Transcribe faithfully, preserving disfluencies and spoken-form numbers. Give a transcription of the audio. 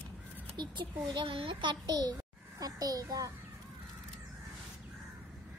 ഇച്ചിപ്പൂരം ഒന്ന് കട്ട് ചെയ്യുക കട്ട് ചെയ്യുക.